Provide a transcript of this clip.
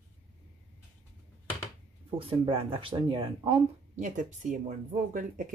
Fusim brenda kështu njërën anë, një tepsi e marrim vogël, e.